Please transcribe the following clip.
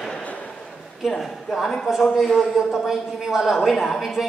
किन हामी पछौटे यो तपाईँ तिमीवाला होइन, हामी चाहिँ।